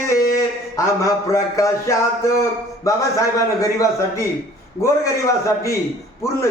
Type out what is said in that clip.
आम्हा प्रकाशात. बाबासाहेबांना गरिबासाठी, गोरगरिबासाठी पूर्ण.